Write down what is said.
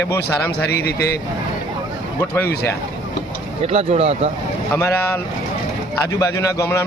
બહુ સારામાં સારી રીતે ગોઠવાયું છે આ. કેટલા જોડા હતા? અમારા આજુબાજુના ગામડા.